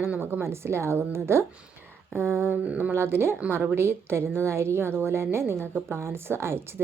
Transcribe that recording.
നമുക്ക് മനസ്സിലാകുന്നത്. നമ്മളതിന് മറുപടി തരുന്നതായിരിക്കും. അതുപോലെ തന്നെ നിങ്ങൾക്ക് പ്ലാൻസ് അയച്ചു.